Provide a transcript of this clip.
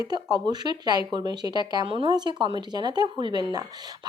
অবশ্যই ট্রাই করবেন, সেটা কেমন হয়েছে কমেন্টে জানাতে ভুলবেন না।